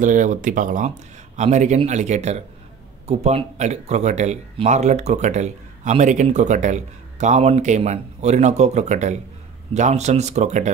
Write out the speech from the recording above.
பற்றி பார்க்கலாம். American alligator, Cuban crocodile, Marbled crocodile, American crocodile, common caiman, Orinoco crocodile, Johnson's crocodile.